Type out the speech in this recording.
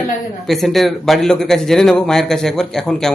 পেশেন্টের বাড়ির লোকের কাছে জেনে নেবো, মায়ের কাছে একবার এখন কেমন।